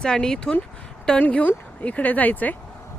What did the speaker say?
आणि इथून टर्न घेऊन इकडे जायचं आहे.